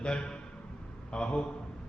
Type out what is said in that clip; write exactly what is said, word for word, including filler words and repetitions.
여덟, 아홉.